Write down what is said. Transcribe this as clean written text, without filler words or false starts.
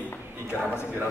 Y que Rafa sintiera.